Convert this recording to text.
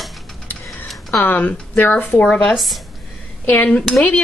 There are 4 of us, and maybe